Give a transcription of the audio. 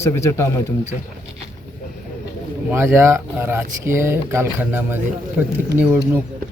लोकसभेचं टर्म आहे तुमचं. माझ्या राजकीय कालखंडामध्ये प्रत्येक निवडणूक.